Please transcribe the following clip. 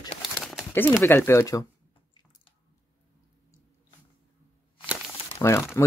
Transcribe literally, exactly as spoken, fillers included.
¿Qué significa el P ocho? Bueno, muy